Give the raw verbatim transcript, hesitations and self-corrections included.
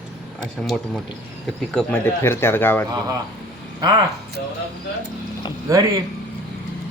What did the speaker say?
असे मोठमोठे ते पिकअपमध्ये फिरतात गावात. हा हा हा घरी.